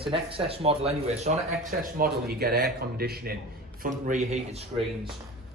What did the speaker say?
It's an XS model anyway, so on an XS model you get air conditioning, front and rear heated screens.